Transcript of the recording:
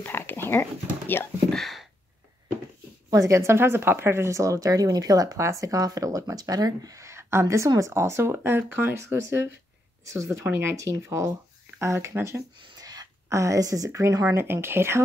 Pack in here. Yep. Once again, sometimes the PopProtector is just a little dirty. When you peel that plastic off, it'll look much better. This one was also a con exclusive. This was the 2019 fall convention. This is Green Hornet and Kato.